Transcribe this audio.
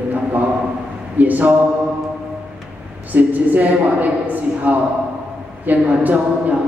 咁講，耶穌說這些話的時候，人群中有。